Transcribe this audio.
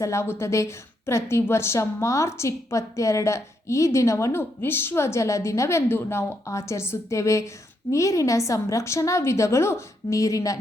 ಲಾಗುತ್ತದೆ. ಪ್ರತಿ ವರ್ಷ ಮಾರ್ಚ್ 22 ಈ ದಿನವನ್ನು ವಿಶ್ವ ಜಲ ದಿನವೆಂದು ನಾವು ಆಚರಿಸುತ್ತೇವೆ. ನೀರಿನ ಸಂರಕ್ಷಣಾ ವಿಧಗಳು ನೀರಿನ.